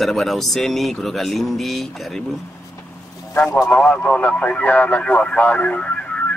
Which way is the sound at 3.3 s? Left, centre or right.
Left.